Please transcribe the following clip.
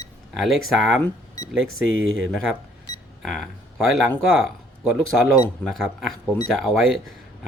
เลข 3 เลข 4 เห็นไหมครับ ถอยหลังก็กดลูกศรลงนะครับอ่ะผมจะเอาไว้